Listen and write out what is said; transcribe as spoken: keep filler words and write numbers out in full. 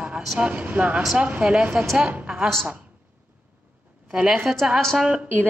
عشر، اثنا عشر، ثلاثة عشر، ثلاثة عشر. إذا.